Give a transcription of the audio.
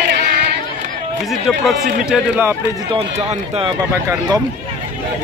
Visite de proximité de la présidente Anta Babacar Ngom.